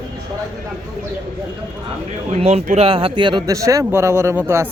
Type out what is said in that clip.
মনপুরা হাতিয়ার উদ্দেশ্যে বরাবরের মতো।